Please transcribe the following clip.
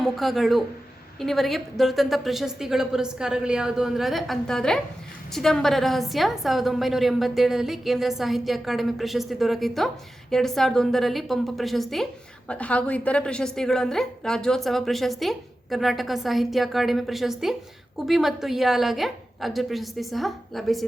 ಮುಖಗಳು. ಇನ್ನಿವರೆಗೆ ದೊರೆತಂಥ ಪ್ರಶಸ್ತಿಗಳ, ಪುರಸ್ಕಾರಗಳು ಯಾವುದು ಅಂತಾದರೆ ಚಿದಂಬರ ರಹಸ್ಯ 1987ರಲ್ಲಿ ಕೇಂದ್ರ ಸಾಹಿತ್ಯ ಅಕಾಡೆಮಿ ಪ್ರಶಸ್ತಿ ದೊರಕಿತು. 2001ರಲ್ಲಿ ಪಂಪ ಪ್ರಶಸ್ತಿ ಹಾಗೂ ಇತರ ಪ್ರಶಸ್ತಿಗಳು ಅಂದರೆ ರಾಜ್ಯೋತ್ಸವ ಪ್ರಶಸ್ತಿ, ಕರ್ನಾಟಕ ಸಾಹಿತ್ಯ ಅಕಾಡೆಮಿ ಪ್ರಶಸ್ತಿ, ಕುಬಿ ಮತ್ತು ಇಯಾಲಾಗೆ ರಾಜ್ಯ ಪ್ರಶಸ್ತಿ ಸಹ ಲಭಿಸಿದೆ.